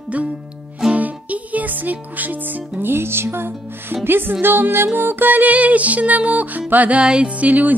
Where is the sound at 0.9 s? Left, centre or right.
Right.